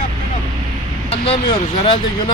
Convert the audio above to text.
Anlamıyoruz herhalde Yunan.